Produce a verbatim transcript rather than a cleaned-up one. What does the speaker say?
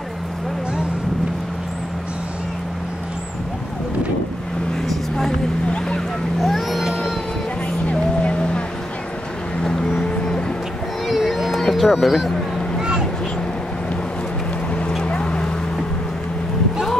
Lift her up, baby.